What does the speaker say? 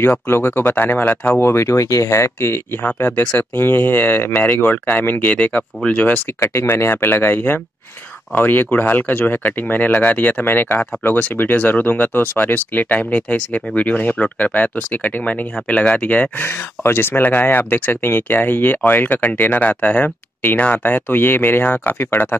Video आप लोगों को बताने वाला था वो वीडियो ये है कि यहाँ पे आप देख सकते हैं ये मैरीगोल्ड का, I mean गेंदे का फूल जो है उसकी कटिंग मैंने यहाँ पे लगाई है। और ये गुड़हल का जो है कटिंग मैंने लगा दिया था। मैंने कहा था आप लोगों से वीडियो ज़रूर दूंगा, तो सॉरी उसके लिए टाइम नहीं था, इसलिए मैं वीडियो नहीं अपलोड कर पाया। तो उसकी कटिंग मैंने यहाँ पे लगा दिया है और जिसमें लगाया है आप देख सकते हैं ये क्या है, ये ऑयल का कंटेनर आता है, टीना आता है। तो ये मेरे यहाँ काफ़ी पड़ा था।